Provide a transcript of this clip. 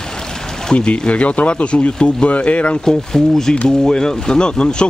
Quindi, perché ho trovato su YouTube, erano confusi due, no, non sono.